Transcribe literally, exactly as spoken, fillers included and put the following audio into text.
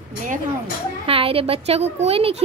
मैं खाऊंगा। हाय रे बच्चा को कोई नहीं।